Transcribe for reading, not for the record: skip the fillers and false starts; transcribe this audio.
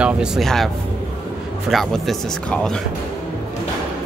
Obviously have forgot what this is called.